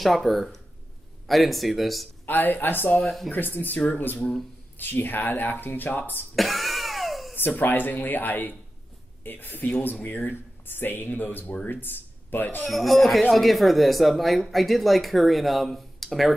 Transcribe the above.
Shopper. I didn't see this. I saw it. Kristen Stewart she had acting chops. Surprisingly, it feels weird saying those words, but she was Okay, I'll give her this. I did like her in American.